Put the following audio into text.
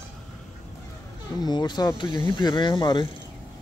मोर साहब तो यहीं फिर रहे हैं हमारे।